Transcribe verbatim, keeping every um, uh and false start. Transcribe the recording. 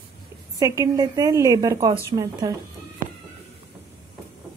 Second लेते हैं labour cost method.